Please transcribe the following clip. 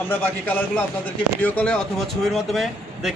আমরা বাকি কালারগুলো আপনাদেরকে ভিডিও কলে অথবা ছবির মাধ্যমে।